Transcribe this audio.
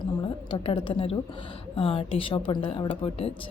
നമ്മൾ തൊട്ടടുത്ത് തന്നെ ഒരു ടീ ഷോപ്പുണ്ട്, അവിടെ പോയിട്ട്.